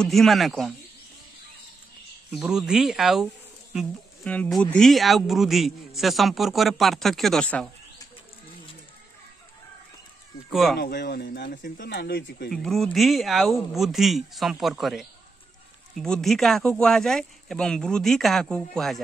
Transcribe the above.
ବୃଦ୍ଧି ମାନେ କ'ଣ? ବୃଦ୍ଧି ଆଉ ବୁଦ୍ଧି ଆଉ ବୃଦ୍ଧି ସେ ସମ୍ପର୍କରେ ପାର୍ଥକ୍ୟ ଦର୍ଶାଅ। କୁହ। ବୃଦ୍ଧି ଆଉ ବୁଦ୍ଧି ସମ୍ପର୍କରେ, ବୁଦ୍ଧି କାହାକୁ କୁହାଯାଏ ଏବଂ ବୃଦ୍ଧି କାହାକୁ କୁହାଯାଏ?